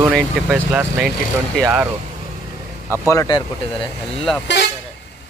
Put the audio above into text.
295/90 20 6 Apollo tyre ಕೊಟ್ಟಿದ್ದಾರೆ. ಎಲ್ಲ Apollo tyre.